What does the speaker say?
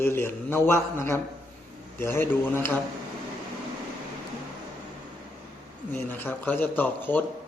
เหรียญนวะนะครับ เดี๋ยวให้ดูนะครับ นี่นะครับเขาจะตอกโค้ด